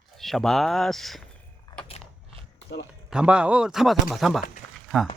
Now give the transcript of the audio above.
शाबास. थांबा हो, थांबा थांबा थांबा. हां.